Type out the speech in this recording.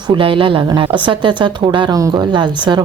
फुलायला लागणार. असा त्याचा थोडा रंग लालसर.